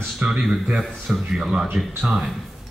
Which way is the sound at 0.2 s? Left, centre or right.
Centre.